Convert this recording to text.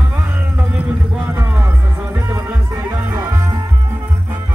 2024, San Sebastián Tepatlaxco, Hidalgo.